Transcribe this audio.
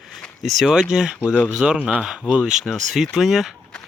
І сьогодні буде обзор на вуличне освітлення.